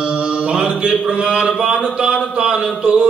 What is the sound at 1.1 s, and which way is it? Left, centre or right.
A man's voice, centre.